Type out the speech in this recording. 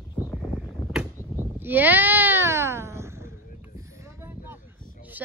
Yeah.